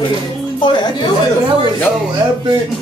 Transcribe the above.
Oh yeah, that was so epic.